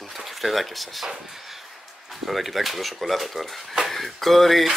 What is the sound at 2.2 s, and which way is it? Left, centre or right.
Speech, centre.